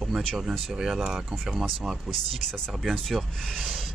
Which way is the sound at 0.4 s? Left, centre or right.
Centre.